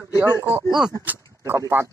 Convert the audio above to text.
Di ongko. Kepat.